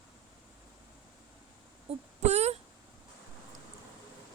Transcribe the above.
உப்பு.